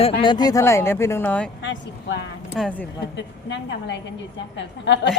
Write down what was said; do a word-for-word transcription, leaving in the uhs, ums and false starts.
เนื้อที่เท่าไหร่เนี่ยพี่น้องน้อย ห้าสิบกว่า ห้าสิบวา นั่งทำอะไรกันอยู่จ๊ะแต่